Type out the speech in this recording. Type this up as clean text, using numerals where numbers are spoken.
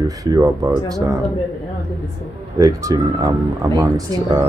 You feel about acting amongst